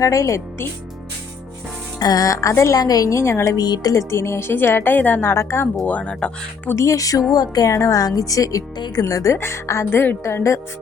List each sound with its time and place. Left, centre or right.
0.0 s a woman's voice: left
2.0 s speech: left
2.7 s a woman's voice: left
5.3 s a woman's voice: left
5.8 s speech: centre
6.7 s a woman's voice: left